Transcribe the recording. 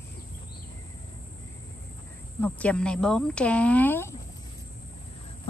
Một chùm này 4 trái.